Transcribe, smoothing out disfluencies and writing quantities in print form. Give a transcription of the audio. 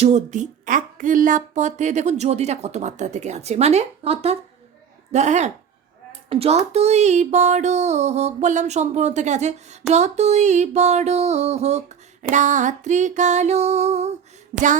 যদি একলা পথে, দেখুন যদিটা কত মাত্রা থেকে আছে, মানে অর্থাৎ হ্যাঁ, যতই বড় হোক, বললাম সম্পূর্ণ থেকে আছে, যতই বড় হোক রাত্রি কালো।